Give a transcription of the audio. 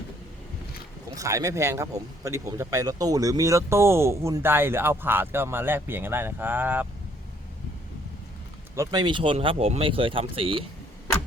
ผมขายไม่แพงครับผมพอดีผมจะไปรถตู้หรือมีรถตู้ฮุนไดหรือเอาผาดก็มาแลกเปลี่ยนกันได้นะครับ รถไม่มีชนครับผมไม่เคยทำสี